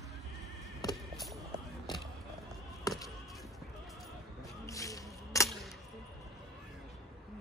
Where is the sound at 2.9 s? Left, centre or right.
Centre.